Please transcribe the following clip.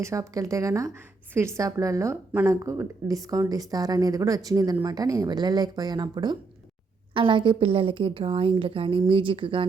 షాప్కి వెళ్తే కన్నా స్వీట్ షాప్లలో మనకు డిస్కౌంట్ ఇస్తారు అనేది కూడా వచ్చింది అనమాట. నేను వెళ్ళలేకపోయాను అప్పుడు. అలాగే పిల్లలకి డ్రాయింగ్లు కానీ మ్యూజిక్ కానీ.